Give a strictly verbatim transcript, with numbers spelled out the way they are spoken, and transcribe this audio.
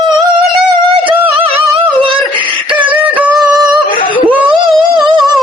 যাওয়ার কালে গো। ও।